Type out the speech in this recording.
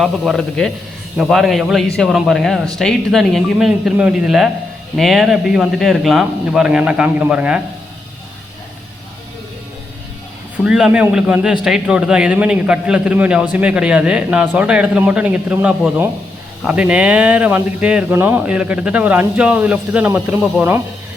ஷாப்புக்கு வர்றதுக்கு. இங்கே பாருங்கள், எவ்வளோ ஈஸியாக வரும் பாருங்கள். ஸ்ட்ரைட்டு தான், நீங்கள் எங்கேயுமே திரும்ப வேண்டியதில்லை. நேராக அப்படியே வந்துகிட்டே இருக்கலாம். இங்கே பாருங்கள், நான் காமிக்கிறேன் பாருங்கள். ஃபுல்லாமே உங்களுக்கு வந்து ஸ்ட்ரைட் ரோடு தான். எதுவுமே நீங்கள் கட்டில் திரும்ப வேண்டிய அவசியமே கிடையாது. நான் சொல்கிற இடத்துல மட்டும் நீங்கள் திரும்பினா போதும். அப்படியே நேராக வந்துக்கிட்டே இருக்கணும். இதில் கிட்டத்தட்ட ஒரு 5வது லெஃப்ட் தான் நம்ம திரும்ப போகிறோம்.